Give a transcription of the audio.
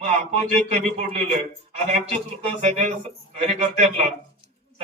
मग आपण जे कमी पडलेलो आहे, आज आमच्या सुद्धा सध्या कार्यकर्त्यांना.